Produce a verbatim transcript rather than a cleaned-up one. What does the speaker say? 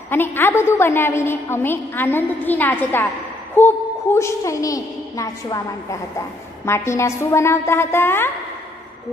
અને આ બધું બનાવીને અમે આનંદથી નાચતા, ખૂબ ખુશ થઈને નાચવા માંડતા હતા. માટીના શું બનાવતા હતા?